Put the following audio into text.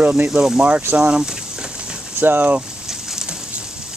Real neat little marks on them. So.